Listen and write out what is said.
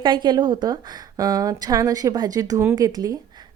काय केलं होतं, छान अशी भाजी धुवून घेतली.